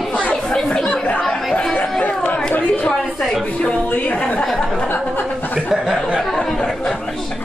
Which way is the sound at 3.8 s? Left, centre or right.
Left.